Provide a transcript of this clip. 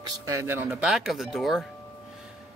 And then on the back of the door,